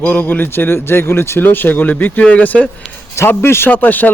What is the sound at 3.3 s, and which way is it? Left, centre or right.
Speech, left.